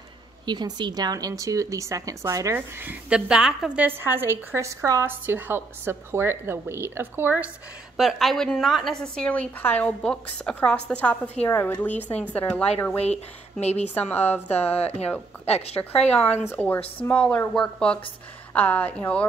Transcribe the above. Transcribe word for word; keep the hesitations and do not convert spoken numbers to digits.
You can see down into the second slider. The back of this has a crisscross to help support the weight, of course, but I would not necessarily pile books across the top of here. I would leave things that are lighter weight, maybe some of the, you know, extra crayons or smaller workbooks, uh, you know, or